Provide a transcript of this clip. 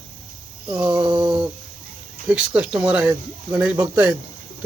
Fix customer आहेत, गणेश भक्त आहेत.